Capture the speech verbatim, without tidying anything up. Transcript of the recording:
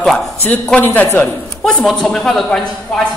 短？其实关键在这里。为什么虫媒花的关花期？